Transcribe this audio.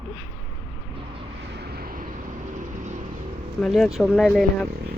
มาเลือกชมได้เลยนะครับ